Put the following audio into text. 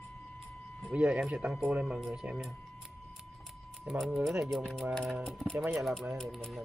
Bây giờ em sẽ tăng tua lên mọi người xem nha. Thì mọi người có thể dùng cái máy giả lập này để mình.